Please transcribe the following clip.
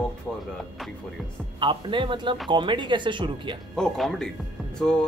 Worked for 3-4 years. आपने मतलब comedy कैसे शुरू किया? Oh, comedy. So.